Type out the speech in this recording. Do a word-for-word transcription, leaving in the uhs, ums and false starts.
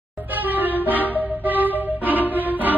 (no speech)